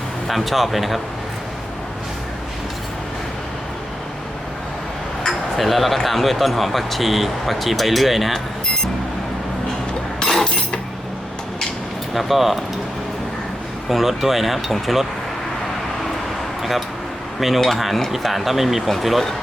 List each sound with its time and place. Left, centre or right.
0.3 s speech: centre
5.5 s speech: centre
10.2 s glass: left
12.1 s speech: centre
13.9 s speech: centre
17.6 s speech: centre